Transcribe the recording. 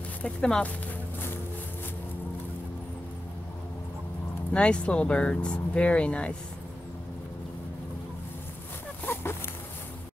Pick them up. Nice little birds. Very nice.